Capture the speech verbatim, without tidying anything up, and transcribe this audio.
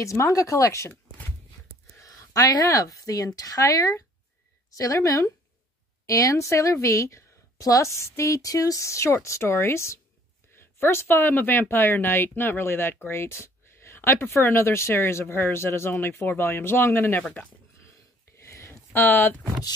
Manga collection. I have the entire Sailor Moon and Sailor V, plus the two short stories. First volume of Vampire Knight, not really that great. I prefer another series of hers that is only four volumes long that I never got. Uh,